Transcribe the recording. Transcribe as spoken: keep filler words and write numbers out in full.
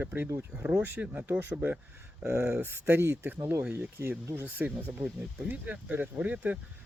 Прийдуть гроші на те, щоб е, старі технології, які дуже сильно забруднюють повітря, перетворити.